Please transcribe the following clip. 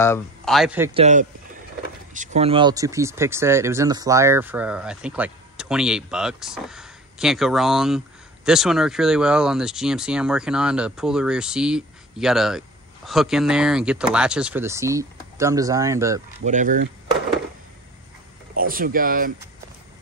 I picked up this Cornwell two-piece pick set. It was in the flyer for, I think, like 28 bucks. Can't go wrong. This one worked really well on this GMC I'm working on to pull the rear seat. You got to hook in there and get the latches for the seat. Dumb design, but whatever. Also got